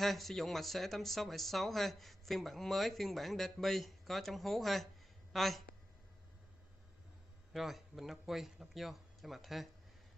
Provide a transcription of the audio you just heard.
Ha, sử dụng mạch CS8676 ha, phiên bản mới, phiên bản DSP có chống hú ha. Đây. Rồi, bình ắc quy lắp vô cho mạch ha.